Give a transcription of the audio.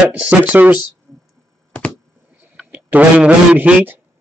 Sixers. Dwyane Wade, Heat.